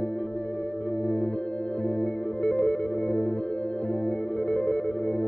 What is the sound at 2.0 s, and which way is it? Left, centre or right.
Music, left.